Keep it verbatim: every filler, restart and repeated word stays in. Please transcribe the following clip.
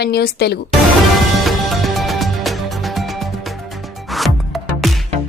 News Telugu.